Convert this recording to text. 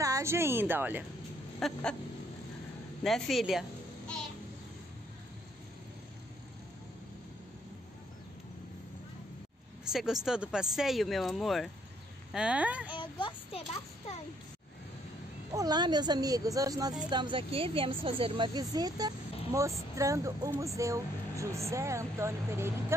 Garagem ainda, olha. Né, filha? É. Você gostou do passeio, meu amor? Hã? Eu gostei bastante. Olá, meus amigos. Hoje nós estamos aqui, viemos fazer uma visita mostrando o Museu José Antônio Pereira.